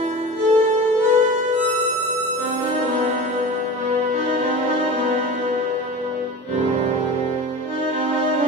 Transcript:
(no speech)